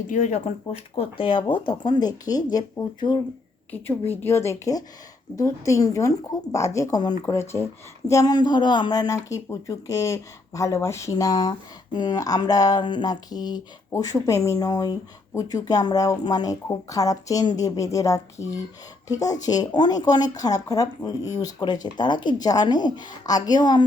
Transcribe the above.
Video যখন post করতে যাব তখন দেখি যে প্রচুর কিছু ভিডিও দেখে দু তিনজন খুব বাজে কমেন্ট করেছে। যেমন ধরো, আমরা নাকি পুচুকে ভালোবাসি না, আমরা নাকি পশুপ্রেমী নই, পুচুকে আমরা মানে খুব খারাপ চেন দিয়ে বেঁধে রাখি, ঠিক আছে, অনেক অনেক খারাপ খারাপ ইউজ করেছে। তারা কি জানে আগেও আমরা।